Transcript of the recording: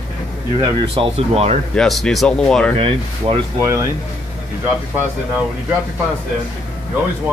You have your salted water. Yes, need salt in the water. Okay, water's boiling. You drop your pasta in. Now, when you drop your pasta in, you always want